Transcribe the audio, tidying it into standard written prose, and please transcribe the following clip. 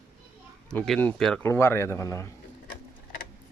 Mungkin biar keluar ya teman-teman.